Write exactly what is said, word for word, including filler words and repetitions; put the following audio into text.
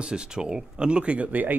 Tool and looking at the